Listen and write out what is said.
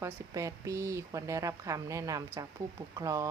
ว่า 18 ปี ควรได้รับคำแนะนำจากผู้ปกครอ